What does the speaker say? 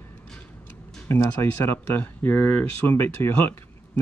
And that's how you set up your swim bait to your hook.